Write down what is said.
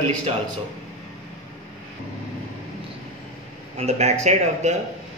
List also. On the back side of the